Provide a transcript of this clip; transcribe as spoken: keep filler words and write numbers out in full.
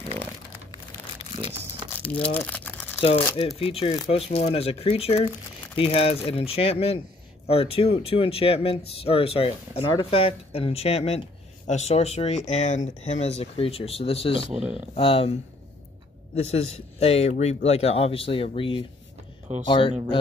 This. Yup. So it features Post Malone as a creature. He has an enchantment, or two two enchantments, or sorry, an artifact, an enchantment, a sorcery, and him as a creature. So this is That's what it um, this is a re like a, obviously a re art.